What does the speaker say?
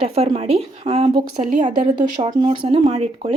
Refer ಮಾಡಿ. ಆ ಬುಕ್ಸಲ್ಲಿ ಅದರದ್ದು ಶಾರ್ಟ್ ನೋಟ್ಸನ್ನು ಮಾಡಿಟ್ಕೊಳ್ಳಿ.